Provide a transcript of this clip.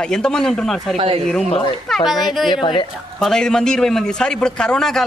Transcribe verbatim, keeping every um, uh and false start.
ఎంతమంది ఉంటున్నారు సార్ ఇక్కడ ఈ రూమ్ లో? పదహైదు మంది, ఇరవై మంది. సార్ ఇప్పుడు కరోనా కాలం.